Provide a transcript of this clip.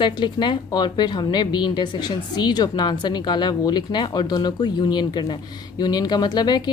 Set लिखना है और फिर हमने B intersection C जो अपना आंसर निकाला है वो लिखना है और दोनों को यूनियन करना है। यूनियन का मतलब है कि